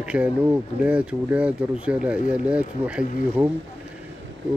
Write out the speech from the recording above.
كانوا بنات ولاد رجال عيالات، نحييهم.